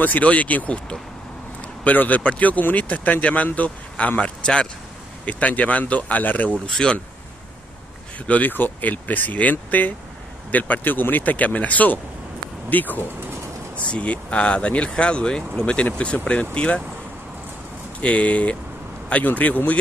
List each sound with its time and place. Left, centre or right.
0.0 s speech: left
1.9 s speech: left
5.2 s speech: left
6.7 s speech: centre
8.3 s speech: left
13.7 s speech: left
18.0 s speech: left